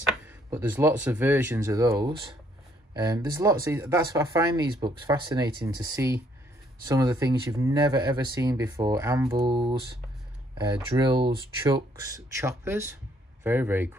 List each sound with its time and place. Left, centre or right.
0.5 s speech: centre
11.0 s speech: centre